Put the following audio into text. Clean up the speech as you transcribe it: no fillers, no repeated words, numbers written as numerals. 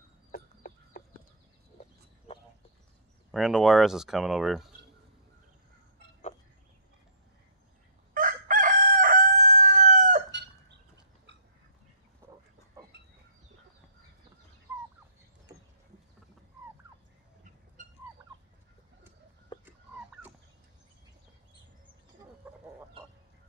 Miranda Juarez is coming over.